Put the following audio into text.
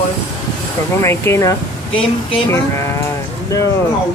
Còn con này kia nữa. Kem á. À, được. Màu.